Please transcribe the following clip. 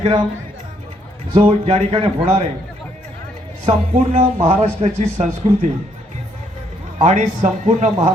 कार्यक्रम जो या ठिकाणी होणार आहे, संपूर्ण महाराष्ट्राची संस्कृती आणि संपूर्ण.